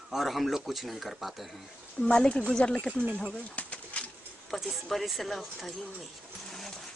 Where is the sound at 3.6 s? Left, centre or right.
Left.